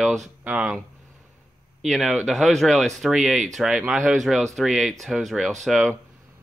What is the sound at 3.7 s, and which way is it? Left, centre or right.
Speech, centre.